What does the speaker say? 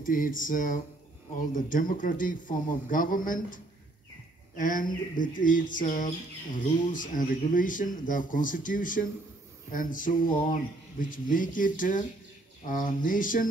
Its all the democratic form of government and with its rules and regulation, the constitution and so on, which make it a nation.